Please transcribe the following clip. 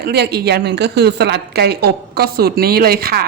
เรียกอีกอย่างหนึ่งก็คือสลัดไก่อบก็สูตรนี้เลยค่ะ